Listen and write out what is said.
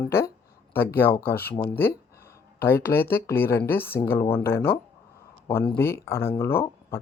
ఉంటే తగ్గే అవకాశం ఉంది. టైటిల్ అయితే క్లియర్ అండి. సింగిల్ ఓనరేను. 1B అడంగులో.